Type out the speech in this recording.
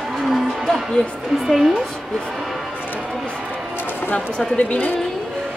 Da, este. Este aici? Este. L-am pus atât de bine?